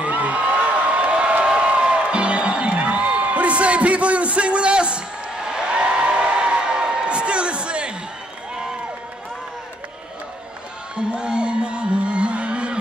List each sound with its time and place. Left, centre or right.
0.0 s a sound: right
2.0 s music: right
11.0 s music: right